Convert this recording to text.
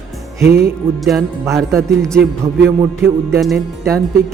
हे उद्यान भारतातील जे भव्य मोठे उद्यान आहेत त्यांपैकी.